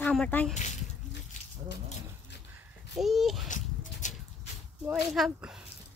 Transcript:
Summertime? I don't know. Eh, boy have.